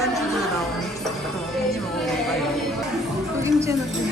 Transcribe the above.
안주로 나온 죽부터 한입 먹어볼까요? 흑임치.